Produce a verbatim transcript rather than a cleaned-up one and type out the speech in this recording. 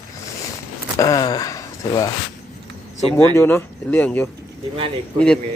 อ่าถือว่า สมบูรณ์อยู่เนาะเรื่องอยู่ ทีมงานอีก มีแต่